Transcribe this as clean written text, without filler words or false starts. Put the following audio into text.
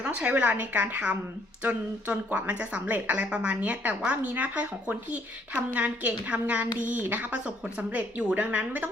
ต้องใช้เวลาในการทำจนกว่ามันจะสำเร็จอะไรประมาณนี้แต่ว่ามีหน้าไพ่ของคนที่ทำงานเก่งทำงานดีนะคะ ประสบผลสำเร็จอยู่ดังนั้นไม่ต้อง